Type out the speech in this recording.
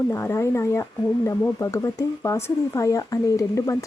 నారాయణాయ, ఓం నమో భగవతే వాసుదేవాయ అనే రెండు మంత్రాలు.